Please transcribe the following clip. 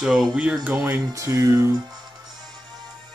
So we are going to